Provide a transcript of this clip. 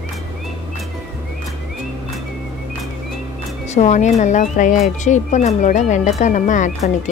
So onion நல்லா fry ஆகிடுச்சு. இப்போ நம்மளோட வெண்டைக்காய் நம்ம ஆட் பண்ணிக்கலாம்.